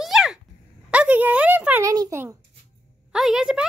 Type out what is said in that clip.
Yeah. Okay, yeah, I didn't find anything. Oh, you guys are back?